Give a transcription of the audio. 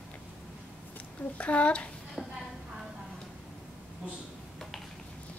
Card.